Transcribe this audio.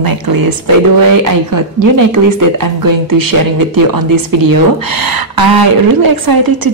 Necklace. By the way, I got new necklace that I'm going to sharing with you on this video. I really excited to